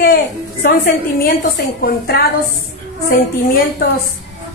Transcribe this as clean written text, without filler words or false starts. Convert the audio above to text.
Son sentimientos encontrados, sentimientos.